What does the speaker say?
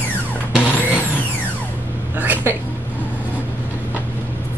Okay.